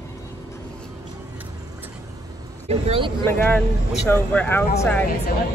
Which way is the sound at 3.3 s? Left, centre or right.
Centre.